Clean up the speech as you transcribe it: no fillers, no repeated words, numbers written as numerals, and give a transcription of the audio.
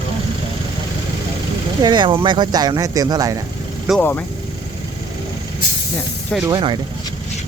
เนี่ยผมไม่เข้าใจมันให้เติมเท่าไหร่เนี่ยดูออกไหม เนี่ยช่วยดูให้หน่อยดิ